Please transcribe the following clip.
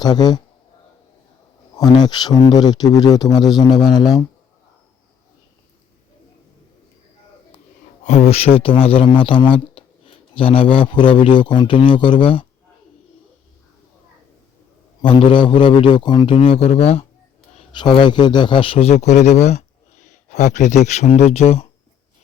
থাকে। অনেক সুন্দর একটি ভিডিও তোমাদের জন্য বানালাম। অবশ্যই তোমাদের মতামত জানাবা, পুরো ভিডিও কন্টিনিউ করবা। বন্ধুরা, পুরো ভিডিও কন্টিনিউ করবা, সবাইকে দেখার সুযোগ করে দেবা প্রাকৃতিক সৌন্দর্য।